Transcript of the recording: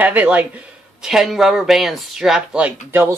Have it like 10 rubber bands strapped, like double